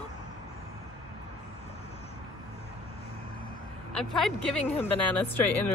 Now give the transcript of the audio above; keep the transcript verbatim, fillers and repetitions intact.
I've tried giving him bananas straight in.